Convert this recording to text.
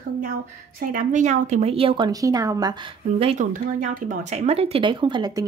Thương nhau, say đắm với nhau thì mới yêu, còn khi nào mà gây tổn thương cho nhau thì bỏ chạy mất ấy, thì đấy không phải là tình.